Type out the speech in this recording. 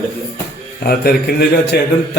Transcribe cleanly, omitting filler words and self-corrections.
ആ തിരക്കിനിടയിൽ ആ ചേട്ടൻ.